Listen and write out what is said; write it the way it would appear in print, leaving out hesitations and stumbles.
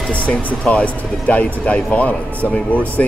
Desensitized to the day-to-day violence. I mean, we're seeing